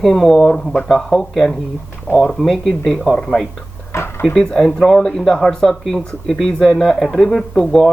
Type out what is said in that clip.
Him warm, but how can he or make it day or night? It is enthroned in the hearts of kings. It is an attribute to God.